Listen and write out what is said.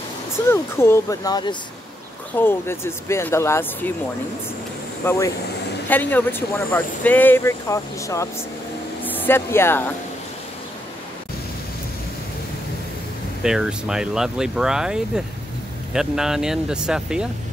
It's a little cool, but not as cold as it's been the last few mornings. But we're heading over to one of our favorite coffee shops, Sephia. There's my lovely bride heading on into Sephia.